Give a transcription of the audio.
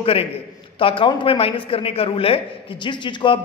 करेंगे। तो अकाउंट में माइनस करने का रूल है कि जिस चीज को आप